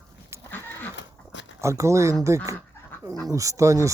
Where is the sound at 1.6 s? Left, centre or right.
Right.